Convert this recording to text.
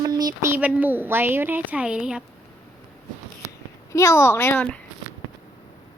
มันมีตีเป็นหมู่ไว้ไม่แน่ใจนะครับ เนี่ยเอาออกแน่นอน